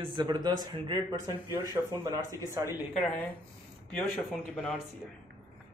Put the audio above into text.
ज़बरदस्त 100% pure chiffon Banarasi की साड़ी लेकर आए हैं। प्योर शिफॉन की बनारसी है।